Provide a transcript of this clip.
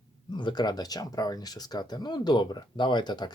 Ну, викрадачам, правильніше сказати. Ну, добре, давайте так.